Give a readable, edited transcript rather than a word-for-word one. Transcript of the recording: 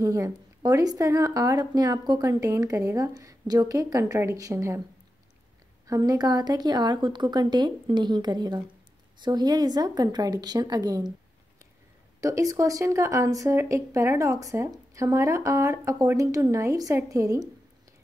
है और इस तरह आर अपने आप को कंटेन करेगा, जो कि कंट्राडिक्शन है। हमने कहा था कि आर खुद को कंटेन नहीं करेगा। So here is a contradiction again. तो इस क्वेश्चन का आंसर एक पैराडॉक्स है। हमारा R according to naive set theory।